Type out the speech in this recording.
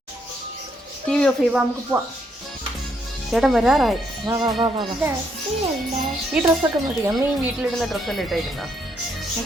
TV off ചെയ്യുവാ, നമുക്ക് പോവാം. ചേട്ടൻ വരാറായി. വാ വാ വാ വാ വാ. ഈ ഡ്രസ്സൊക്കെ മതി. അമ്മ ഈ വീട്ടിലിടുന്ന ഡ്രസ്സല്ലേ ഇട്ടേക്കുന്ന.